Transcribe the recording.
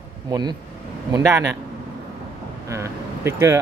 หมุน หมุนด้านเนี่ย สติ๊กเกอร์